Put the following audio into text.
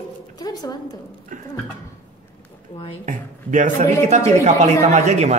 Kita bisa bantu. Tenang aja. Why? Biar seri kita pilih kapal hitam aja gimana?